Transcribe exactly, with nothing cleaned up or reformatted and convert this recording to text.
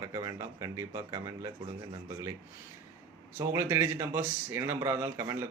மறக்க வேண்டாம். கண்டிப்பாக கமெண்டில் கொடுங்க நண்பர்களே. ஸோ உங்களுக்கு three digit numbers என்ன நம்பராக இருந்தாலும் கமெண்டில்.